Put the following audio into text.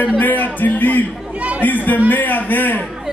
Mayor De Lille is the mayor there.